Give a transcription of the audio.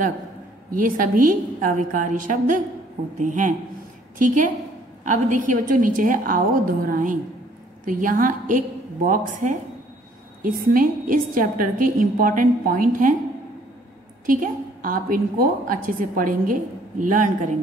ये सभी अविकारी शब्द होते हैं। ठीक है, अब देखिए बच्चों नीचे है आओ दोहराएं। तो यहाँ एक बॉक्स है, इसमें इस चैप्टर के इम्पोर्टेंट पॉइंट हैं। ठीक है, आप इनको अच्छे से पढ़ेंगे, लर्न करेंगे।